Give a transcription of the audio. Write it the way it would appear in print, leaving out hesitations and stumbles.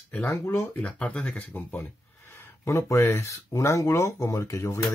El ángulo y las partes de que se compone. Bueno, pues un ángulo, como el que yo os voy a